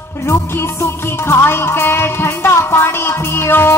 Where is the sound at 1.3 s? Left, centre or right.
Left.